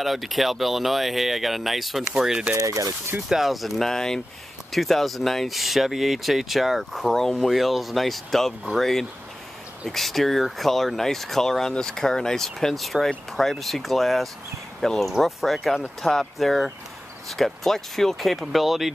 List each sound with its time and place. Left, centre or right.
0.0 s speech: centre
2.5 s speech: right
3.3 s speech: centre